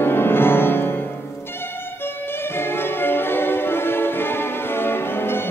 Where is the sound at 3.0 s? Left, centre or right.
Left.